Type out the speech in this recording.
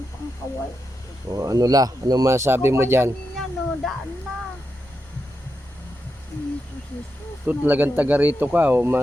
Ang kaway. O ano la, ano masabi mo dyan? Niya, no, daan na. Jesus, Jesus. Ito talagang taga rito ka o.